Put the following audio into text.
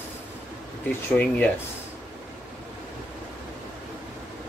It is showing yes.